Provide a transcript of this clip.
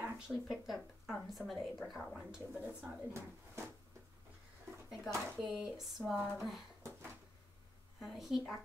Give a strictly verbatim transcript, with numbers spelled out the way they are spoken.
I actually picked up um, some of the apricot one too, but it's not in here. I got a Suave uh, heat.